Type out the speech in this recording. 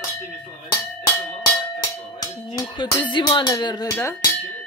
Ух, это зима, наверное, да?